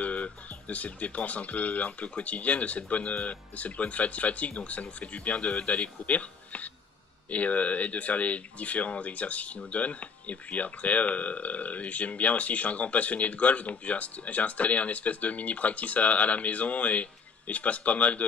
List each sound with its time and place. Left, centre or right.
0.0 s speech: left